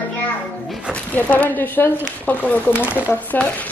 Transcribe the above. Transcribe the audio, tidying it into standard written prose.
Il y a pas mal de choses, je crois qu'on va commencer par ça.